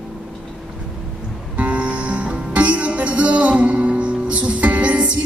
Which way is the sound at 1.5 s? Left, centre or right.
Right.